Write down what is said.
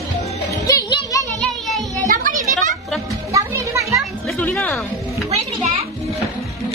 Yeah. Dapat kami, di ba? Dapat kami, di ba? Di ba? Slowly lang. Wala si Bibi?